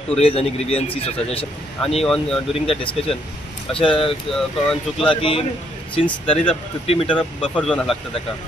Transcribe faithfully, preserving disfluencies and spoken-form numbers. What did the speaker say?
To raise any grievances or suggestion. आनी on during the discussion अशें कळोन चुकलां की since there is a fifty meter buffer zone लागता ताका.